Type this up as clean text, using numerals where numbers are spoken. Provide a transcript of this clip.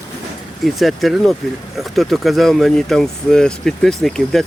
І це Тернопіль. Хто-то казав мені там з підписників, де